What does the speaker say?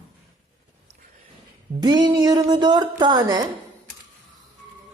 1024 tane.